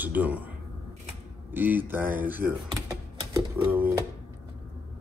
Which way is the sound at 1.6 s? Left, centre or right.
Centre.